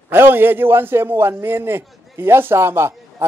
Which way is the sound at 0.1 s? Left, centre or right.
Right.